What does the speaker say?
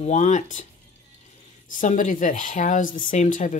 Want somebody that has the same type of